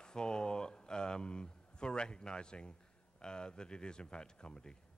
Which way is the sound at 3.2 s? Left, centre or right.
Left.